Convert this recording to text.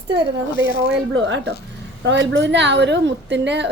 വരുന്നത് royal blue കേട്ടോ. Royal ബ്ലൂവിന്റെ ആ ഒരു മുത്തിന്റെ.